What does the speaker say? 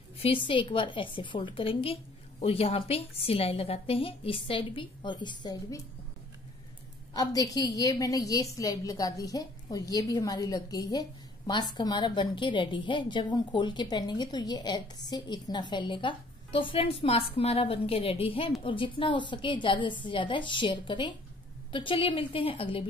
फिर से एक बार ऐसे फोल्ड करेंगे और यहाँ पे सिलाई लगाते हैं, इस साइड भी और इस साइड भी। अब देखिए ये मैंने ये सिलाई भी लगा दी है और ये भी हमारी लग गई है। मास्क हमारा बन के रेडी है। जब हम खोल के पहनेंगे तो ये ऐसे इतना फैलेगा। तो फ्रेंड्स, मास्क हमारा बन के रेडी है और जितना हो सके ज्यादा से ज्यादा शेयर करें। तो चलिए मिलते हैं अगले।